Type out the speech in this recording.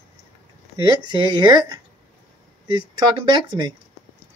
Yeah, see it? You hear it? He's talking back to me.